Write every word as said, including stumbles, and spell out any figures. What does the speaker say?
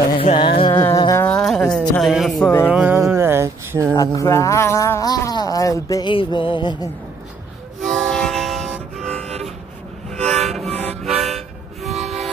It's time for election. I cry, baby.